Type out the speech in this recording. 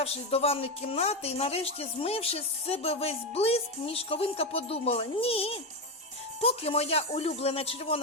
До ванної кімнати і нарешті змивши з себе весь блиск, мішковинка подумала: ні, поки моя улюблена червона